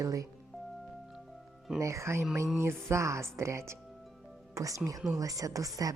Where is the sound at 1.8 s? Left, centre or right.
Right.